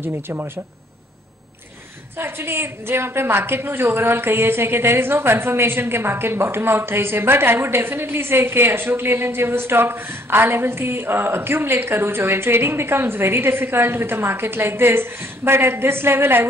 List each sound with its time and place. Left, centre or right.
0.0 s a woman's voice: right
2.1 s a woman's voice: right